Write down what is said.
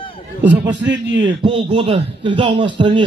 За последние полгода, когда у нас в стране